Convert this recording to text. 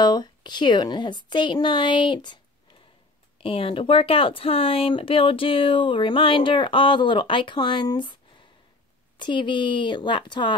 Cute. And it has date night and workout time, bill due, reminder, all the little icons, TV, laptop.